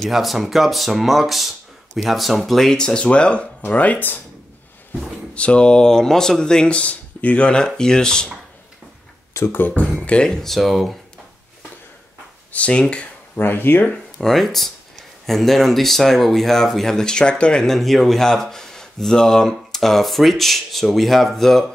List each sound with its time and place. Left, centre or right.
0.0 s speech: centre; by 4.2 s left
5.3 s speech: centre
9.3 s a sound: left
9.6 s speech: left; by 11.0 s centre
12.5 s speech: centre
13.4 s speech: left
14.2 s speech: centre